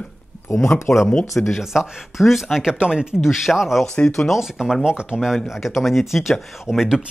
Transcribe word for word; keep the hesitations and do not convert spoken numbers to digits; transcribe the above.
Au moins pour la montre, c'est déjà ça. Plus un capteur magnétique de charge. Alors c'est étonnant, c'est que normalement quand on met un capteur magnétique, on met deux petits